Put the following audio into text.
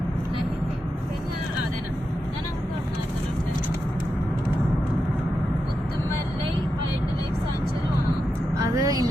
പിന്നെ അതന്നെ, ഞാൻ അങ്ങോട്ട് പറഞ്ഞായിരുന്നല്ലോ. മുത്തുമലൈ wild life sanctuary പോണോ? അത്.